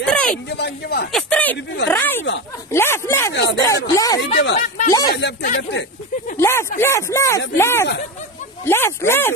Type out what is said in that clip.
Straight. Straight. Right. Left, left, straight, left. Left. Left, left, left, left, left. Left, left.